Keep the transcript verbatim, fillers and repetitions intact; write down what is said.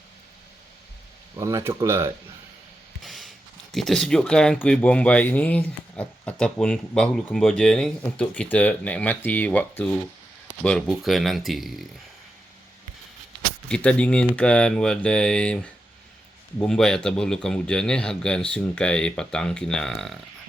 Warna coklat. Kita sejukkan kuih Bombay ini ataupun bahulu Kemboja ini untuk kita nikmati waktu berbuka nanti. Kita dinginkan wadai Bombay atau bahulu Kemboja ni hagan singkai patang kina.